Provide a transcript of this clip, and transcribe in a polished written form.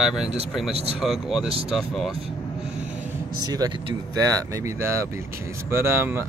And just pretty much tug all this stuff off. See if I could do that. Maybe that'll be the case. But